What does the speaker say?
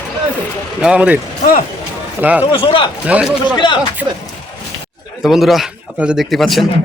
আমাদের তো বন্ধুরা, আপনারা যে দেখতে পাচ্ছেন।